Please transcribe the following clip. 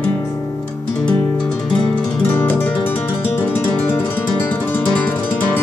(no speech)